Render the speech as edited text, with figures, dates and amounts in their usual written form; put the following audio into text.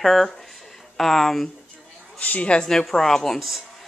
Her, she has no problems.